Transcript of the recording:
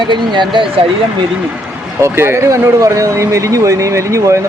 കഴിഞ്ഞ് എന്റെ ശരീരം മെലിഞ്ഞു. പലരും എന്നോട് പറഞ്ഞു, നീ മെലിഞ്ഞു പോയി, നീ മെലിഞ്ഞു പോയെന്ന്.